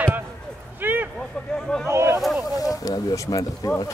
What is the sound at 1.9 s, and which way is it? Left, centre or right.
Speech, right.